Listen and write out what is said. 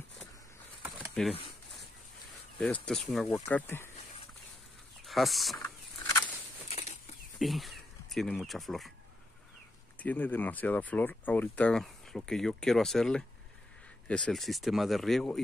Miren, este es un aguacate Hass y tiene mucha flor. Tiene demasiada flor. Ahorita lo que yo quiero hacerle es el sistema de riego.